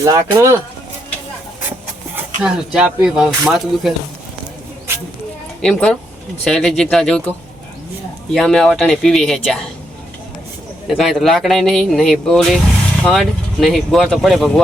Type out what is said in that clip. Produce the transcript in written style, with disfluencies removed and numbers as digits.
લાકડા. હા, ચા પી, માથું દુખે. એમ કરો, શૈલેષજી ત્યાં જવું તો યા મેં આવા ટાણે પીવી હે ચા. ને કાંઈ તો લાકડા નહીં, નહીં બોલે ખાંડ નહીં, ગોળ તો પડે પણ.